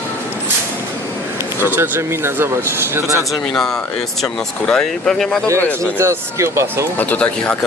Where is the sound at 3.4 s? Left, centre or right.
Centre.